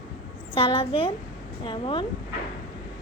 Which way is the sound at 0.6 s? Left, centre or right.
Centre.